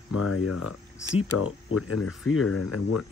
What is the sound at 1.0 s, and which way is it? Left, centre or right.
Speech, centre.